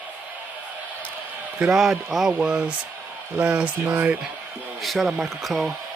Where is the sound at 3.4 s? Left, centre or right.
Centre.